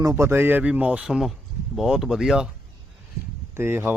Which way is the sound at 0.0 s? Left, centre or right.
Right.